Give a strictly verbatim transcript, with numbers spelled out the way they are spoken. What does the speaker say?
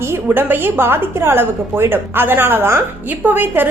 உடம்பையே பாதிக்கிற அளவுக்கு போயிடும். அதனாலதான் இப்பவே.